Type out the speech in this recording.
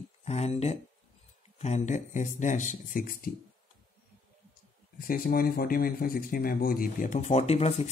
And S dash 60. Station point 40 minus 5 60 above GP. അപ്പം 40 plus.